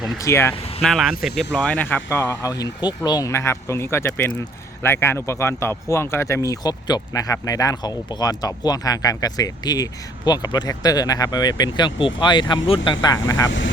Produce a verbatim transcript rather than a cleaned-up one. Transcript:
ผมเคลียร์หน้าร้านเสร็จเรียบร้อยนะครับ ก็เอาหินคลุกลงนะครับ ตรงนี้ก็จะเป็นรายการอุปกรณ์ต่อพ่วงก็จะมีครบจบนะครับ ในด้านของอุปกรณ์ต่อพ่วงทางการเกษตรที่พ่วงกับรถแทรกเตอร์นะครับไม่ว่าจะเป็นเครื่องปลูกอ้อยทำรุ่นต่างๆนะครับ